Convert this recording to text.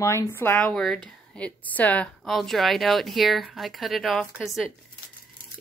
Mine flowered. It's all dried out here. I cut it off because it